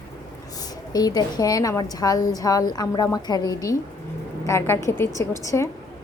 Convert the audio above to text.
এই দেখেন আমার ঝাল ঝাল আমড়া মাখা রেডি। কার কার খেতে ইচ্ছে করছে?